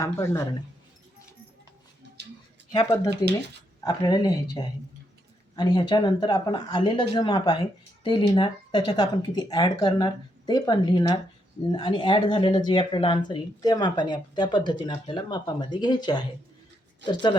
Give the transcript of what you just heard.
काम पडणार नाही. ह्या पद्धतीने आपल्याला लिहायचे आहे आणि ह्याच्यानंतर आपण आलेलं जे माप आहे ते लिहिणार, त्याच्यात आपण किती ॲड करणार ते पण लिहिणार आणि ॲड झालेलं जे आपल्याला आन्सर येईल त्या मापाने, त्या पद्धतीने आपल्याला मापामध्ये घ्यायचे आहे. तर चला.